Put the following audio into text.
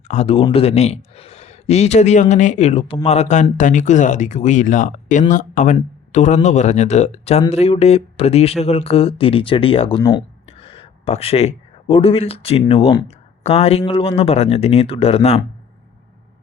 അതുകൊണ്ട് തന്നെ ഈ ചതി അങ്ങനെ എളുപ്പം മറക്കാൻ തനിക്ക് സാധിക്കുകയില്ല എന്ന് അവൻ തുറന്നു പറഞ്ഞത് ചന്ദ്രയുടെ പ്രതീക്ഷകൾക്ക് തിരിച്ചടിയാകുന്നു. പക്ഷേ ഒടുവിൽ ചിന്നുവും കാര്യങ്ങൾ വന്ന് പറഞ്ഞതിനെ തുടർന്ന്.